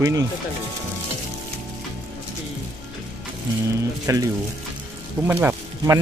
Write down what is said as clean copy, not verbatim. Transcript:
อุ้ยนี่ ตะหลิวอุ๊ยมันแบบมัน